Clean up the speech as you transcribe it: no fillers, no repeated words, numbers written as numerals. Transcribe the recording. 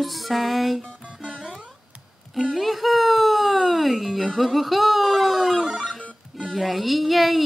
Say. Yoo-hoo, yoo-hoo-hoo-hoo. Yeah.